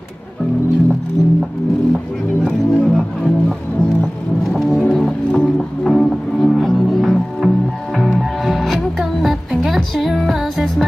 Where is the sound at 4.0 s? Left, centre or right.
Centre.